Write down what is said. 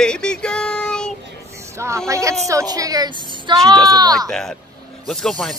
Baby girl! Stop. I get so triggered. Stop. She doesn't like that. Let's go find